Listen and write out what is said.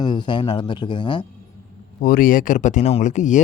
விவசாயம் நடந்துகிட்ருக்குதுங்க. ஒரு ஏக்கர் பார்த்திங்கன்னா உங்களுக்கு.